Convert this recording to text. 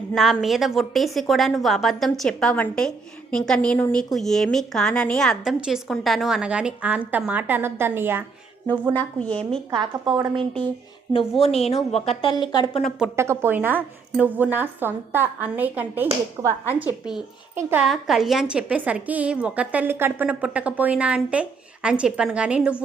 నా మీద ఒట్టేసి కూడా నువ్వు అబద్ధం చెప్పావంటే ఇంకా నేను నీకు ఏమీ కానని అర్థం చేసుకుంటాను అనగాని, అంత మాట అనొద్దన్నయ్య, నువ్వు నాకు ఏమీ కాకపోవడం ఏంటి? నువ్వు నేను ఒక తల్లి కడుపున పుట్టకపోయినా నువ్వు నా సొంత అన్నయ్య కంటే ఎక్కువ అని చెప్పి ఇంకా కళ్యాణ్ చెప్పేసరికి, ఒక తల్లి కడుపున పుట్టకపోయినా అంటే అని చెప్పాను. కానీ నువ్వు